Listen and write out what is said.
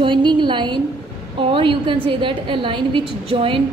Joining line, or you can say that a line which join.